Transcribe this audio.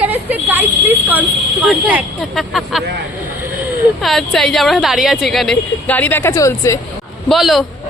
Guys, please contact. আচ্ছা, এই যে আমরা দাঁড়িয়ে আছি এখানে, গাড়ি দেখা চলছে। বলো।